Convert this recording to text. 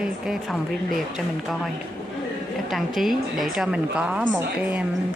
Cái phòng riêng biệt cho mình coi, cái trang trí để cho mình có một cái.